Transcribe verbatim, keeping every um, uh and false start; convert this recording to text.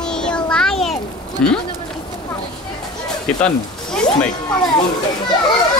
Lion. Hmm? Python. Snake.